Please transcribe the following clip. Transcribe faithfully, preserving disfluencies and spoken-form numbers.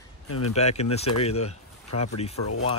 I haven't been back in this area of the property for a while.